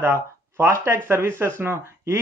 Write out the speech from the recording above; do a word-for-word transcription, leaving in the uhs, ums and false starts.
FASTag ಸರ್ವಿಸಸ್ను ಈ.